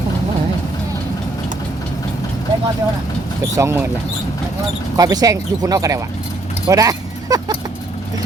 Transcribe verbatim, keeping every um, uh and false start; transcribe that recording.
โอ้ย ไปก่อนเดียวนะ เกือบสองหมื่นเลย ไปก่อน คอยไปแซงอยู่พุ่นเอาก็ได้วะบ่ได้.